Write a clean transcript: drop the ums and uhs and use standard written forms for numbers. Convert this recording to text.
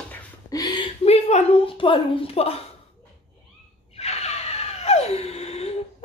Mi fanno un po' lumpa.